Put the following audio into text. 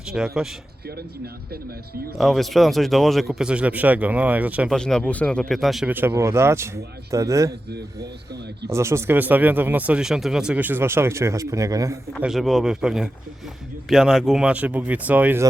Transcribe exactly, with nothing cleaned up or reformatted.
Czy jakoś. A mówię, sprzedam coś, dołożę, kupię coś lepszego. No, jak zacząłem patrzeć na busy, no to piętnaście by trzeba było dać wtedy. A za szóstkę wystawiłem, to w nocy o dziesiątej w nocy gość z Warszawy chciał jechać po niego, nie? Także byłoby pewnie piana guma, czy Bóg wie co i za